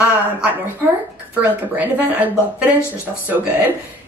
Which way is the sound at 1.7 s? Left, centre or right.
Right.